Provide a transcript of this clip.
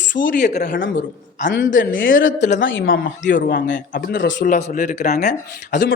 சூரிய கிரகணம் வரும். அந்த நேரத்தில் தான் இமாம் மஹ்தி வருவாங்க அப்படின்னு ரசூல்லா சொல்லியிருக்கிறாங்க. அது.